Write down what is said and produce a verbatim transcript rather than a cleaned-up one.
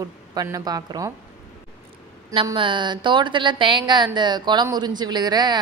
பண்ண பார்க்குறோம். நம்ம தோட்டத்தில் தேங்காய் அந்த குளம் முறிஞ்சு விழுகிற.